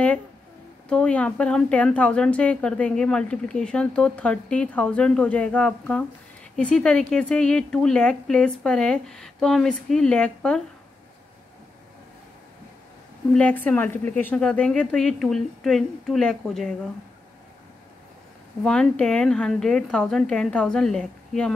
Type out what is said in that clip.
है तो यहाँ पर हम 10,000 से कर देंगे मल्टीप्लिकेशन, तो 30,000 हो जाएगा आपका। इसी तरीके से ये 2 लाख प्लेस पर है तो हम इसकी लाख पर लाख से मल्टीप्लिकेशन कर देंगे तो ये 2 लाख हो जाएगा। 1 10 100 1000 10,000 लाख, ये।